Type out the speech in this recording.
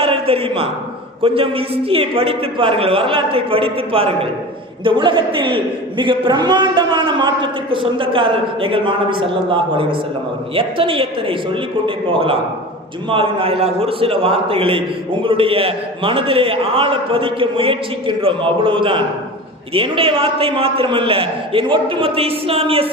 தெரியுமா? கொஞ்சம் ஹிஸ்டரியை படித்து பாருங்கள், வரலாற்றை படித்து பாருங்கள். இந்த உலகத்தில் மிக பிரம்மாண்டமான மாற்றத்திற்கு சொந்தக்காரர் எங்கள் மாணவி ஸல்லல்லாஹு அலைஹி வஸல்லம் அவர்கள். எத்தனை எத்தனை சொல்லிக்கொண்டே போகலாம். ஜும்மாவின் வாயிலாக ஒரு சில வார்த்தைகளை உங்களுடைய மனதிலே ஆழ பதிக்க முயற்சிக்கின்றோம், அவ்வளவுதான். இது என்னுடைய வார்த்தை மாத்திரமல்ல, என் ஒட்டுமொத்த இஸ்லாமிய